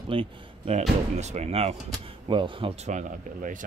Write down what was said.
There, it's open this way now. Well, I'll try that a bit later.